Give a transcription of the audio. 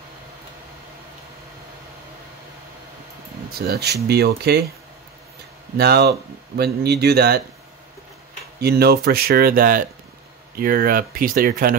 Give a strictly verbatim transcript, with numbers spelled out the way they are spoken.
So that should be okay. Now, when you do that, you know for sure that your, uh, piece that you're trying to